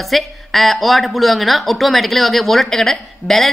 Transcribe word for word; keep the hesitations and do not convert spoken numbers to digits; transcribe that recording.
පස්සේ ඔයාට පුළුවන් වෙනවා ඔටෝමැටිකලි ඔයාගේ වොලට් එකට බැලන්ස්.